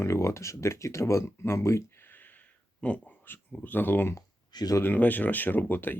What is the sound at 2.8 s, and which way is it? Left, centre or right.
Speech, centre.